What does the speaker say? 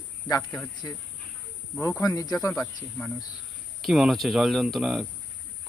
ডাকতে হচ্ছে, বহুক্ষণ নির্যাতন পাচ্ছে মানুষ। কি মনে হচ্ছে, জল যন্ত্রণা?